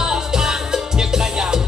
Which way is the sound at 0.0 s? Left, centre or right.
Centre.